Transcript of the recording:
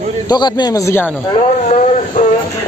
To'xtatmaymiz degani.